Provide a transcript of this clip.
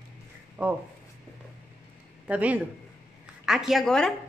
Ó. Tá vendo? Aqui agora.